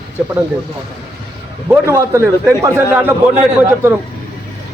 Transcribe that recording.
చెప్పడం లేదు. బోర్డులు వాడతలేరు. 10% దాంట్లో బోర్డు పెట్టుకొని చెప్తున్నాం.